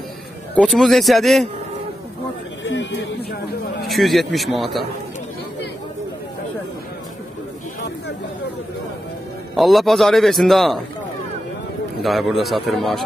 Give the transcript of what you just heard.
Qoçumuz neçədir? 270 manata. Allah pazarı versin da. Dayı burada satır maşallah.